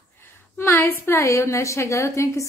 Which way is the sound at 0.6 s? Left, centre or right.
Left.